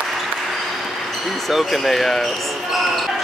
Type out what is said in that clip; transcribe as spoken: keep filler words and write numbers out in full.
He's soaking their ass.